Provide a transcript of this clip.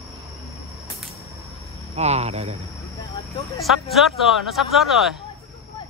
À đây đây. Sắp rớt rồi, nó sắp rớt rồi.